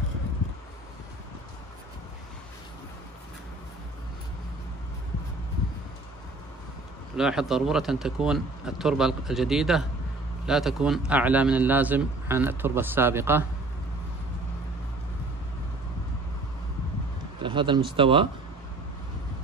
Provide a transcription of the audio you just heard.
لاحظ ضرورة أن تكون التربة الجديدة لا تكون أعلى من اللازم عن التربة السابقة. هذا المستوى.